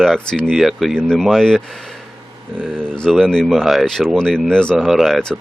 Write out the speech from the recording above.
Реакції ніякої немає. Зелений мигає, червоний не загорається.